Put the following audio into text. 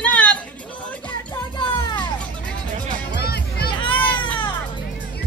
Up.